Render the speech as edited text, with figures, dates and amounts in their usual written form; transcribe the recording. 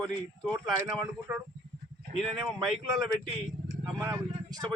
తోటలో ఆయన వండుకుంటాడు. ఈయననేమో మైకులలో పెట్టి అమ్మ ఇష్టం.